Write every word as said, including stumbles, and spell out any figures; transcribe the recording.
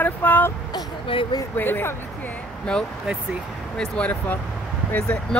Waterfall. Wait, wait, wait, wait. They probably can't. Nope. Let's see. Where's the waterfall? Where's it? No.